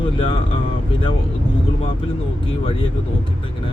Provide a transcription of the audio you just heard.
ഇല്ല. പിന്നെ ഗൂഗിൾ മാപ്പിൽ നോക്കി വഴിയൊക്കെ നോക്കിയിട്ട് ഇങ്ങനെ.